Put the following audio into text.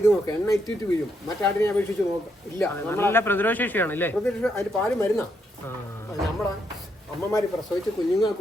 ഇത് നോക്കാം, എണ്ണ ഇട്ടിട്ട് വീഴും. മറ്റാടിനെ അപേക്ഷിച്ച് നോക്കാം, ഇല്ല. നല്ല പ്രതിരോധശേഷിയാണ് അല്ലേ? പ്രത്യേകിച്ച് അതിന് പാല് മരുന്നാ. നമ്മുടെ അമ്മമാര് പ്രസവിച്ച് കുഞ്ഞുങ്ങൾക്ക്.